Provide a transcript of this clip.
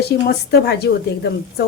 अशी मस्त भाजी होते एकदम.